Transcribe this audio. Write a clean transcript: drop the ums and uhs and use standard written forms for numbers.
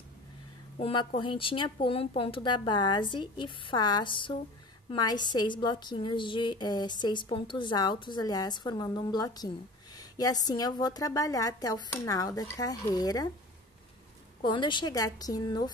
Uma correntinha, pulo um ponto da base e faço mais 6 bloquinhos de 6 pontos altos, aliás, formando um bloquinho. E assim eu vou trabalhar até o final da carreira. Quando eu chegar aqui no